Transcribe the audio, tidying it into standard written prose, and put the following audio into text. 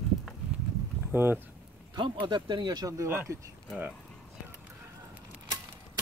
Evet. Tam adapterin yaşandığı vakit. He.